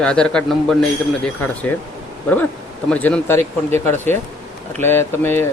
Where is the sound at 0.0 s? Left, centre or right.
Centre.